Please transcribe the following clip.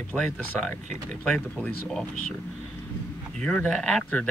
Played the sidekick. They played the police officer. You're the actor.